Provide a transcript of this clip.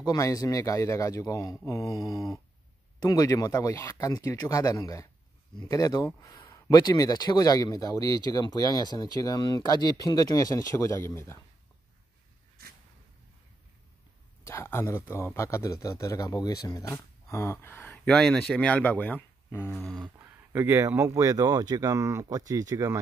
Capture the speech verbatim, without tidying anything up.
조금만 있습니까? 이래 가지고 어, 둥글지 못하고 약간 길쭉하다는 거예요. 그래도 멋집니다. 최고작입니다. 우리 지금 부양에서는 지금까지 핀 것 중에서는 최고작입니다. 자, 안으로 또 바깥으로 또 들어가 보겠습니다. 어, 이 아이는 세미알바고요. 음, 여기에 목부에도 지금 꽃이 지금.